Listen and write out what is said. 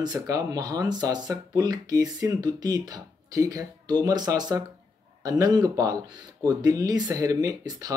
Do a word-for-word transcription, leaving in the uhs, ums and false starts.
का महान शासक पुलकेशिन द्वितीय था। ठीक है, तोमर शासक अनंगपाल को दिल्ली शहर में स्थापित।